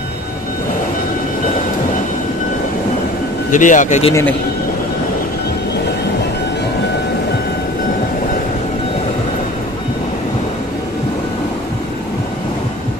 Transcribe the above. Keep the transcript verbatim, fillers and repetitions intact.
Jadi ya kayak gini nih.